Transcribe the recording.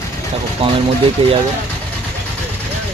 দেখো, কমের মধ্যেই পেয়ে যাবে।